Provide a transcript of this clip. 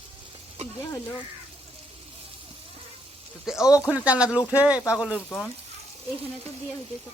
কি যে হলো? তো ওখানে টানা দিলে উঠে পাগলের মতন। এখানে তো দিয়ে হইতেছে।